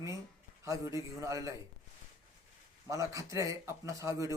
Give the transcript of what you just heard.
मी हा व्हिडिओ घेऊन आलेला आहे. मला खात्री आहे आपणास हा व्हिडिओ.